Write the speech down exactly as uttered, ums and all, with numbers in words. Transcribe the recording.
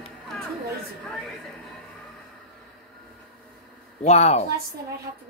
I'm too lazy. Wow. Plus, then I'd have to.